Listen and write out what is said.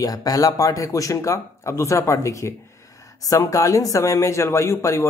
है। पहला पार्ट है क्वेश्चन का। अब दूसरा पार्ट देखिए, समकालीन समय में जलवायु परिवर्तन।